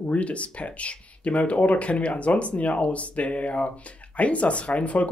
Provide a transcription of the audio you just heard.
Redispatch. Die Merit Order kennen wir ansonsten ja aus der Einsatzreihenfolge.